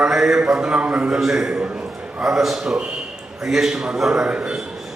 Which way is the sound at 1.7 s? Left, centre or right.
Centre.